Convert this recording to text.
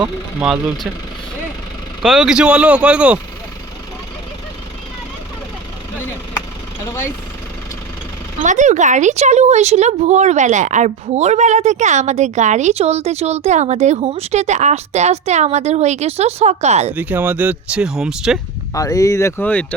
মাছ বলছে। কয় গো, কিছু বলো, কয় গো? আমাদের গাড়ি চালু হয়েছিল ভোরবেলায়, আর ভোরবেলা থেকে আমাদের গাড়ি চলতে চলতে আমাদের হোমস্টেতে আসতে আসতে আমাদের হয়ে গেছে সকাল। এদিকে আমাদের হচ্ছে হোমস্টে, আর এই দেখো এটা।